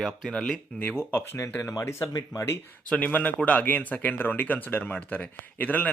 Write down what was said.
ವ್ಯಾಪ್ತಿನಲ್ಲಿ ನೀವು ಆಪ್ಷನ್ ಎಂಟ್ರಿಯನ್ನು ಮಾಡಿ ಸಬ್ಮಿಟ್ ಮಾಡಿ. ಸೊ ನಿಮ್ಮನ್ನು ಕೂಡ ಅಗೇನ್ ಸೆಕೆಂಡ್ ರೌಂಡಿಗೆ ಕನ್ಸಿಡರ್ ಮಾಡ್ತಾರೆ. ಇದರಲ್ಲಿ.